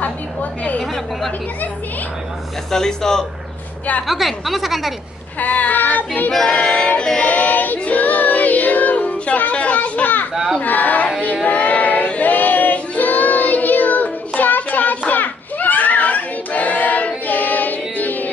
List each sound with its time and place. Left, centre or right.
0.0 s a sound: left
2.7 s speech: centre
4.1 s a woman's voice: centre
5.4 s child singing: left
6.3 s a woman's voice: centre
6.6 s music: left
7.2 s child singing: left
9.2 s a sound: left
9.8 s children playing: left
10.3 s crowd: centre
10.6 s a sound: left
11.4 s child singing: left